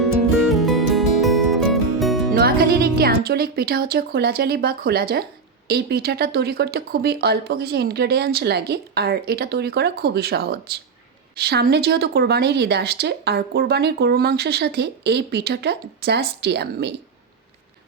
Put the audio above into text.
নোয়াখালীর একটি আঞ্চলিক পিঠা হচ্ছে খোলাজালি বা খোলাজা। এই পিঠাটা তৈরি করতে খুবই অল্প কিছু ইনগ্রেডিয়েন্টস লাগে আর এটা তৈরি করা খুবই সহজ। সামনে যেহেতু কোরবানির ঈদ আসছে, আর কোরবানির গরুর মাংসের সাথে এই পিঠাটা জাস্ট ইয়াম্মি।